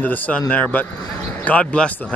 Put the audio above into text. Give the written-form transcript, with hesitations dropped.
Into the sun there, but God bless them.